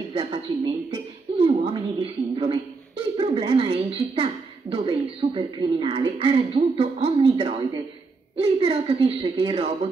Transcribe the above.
Facilmente gli uomini di sindrome. Il problema è in città, dove il supercriminale ha raggiunto Omnidroide. Lì però capisce che il robot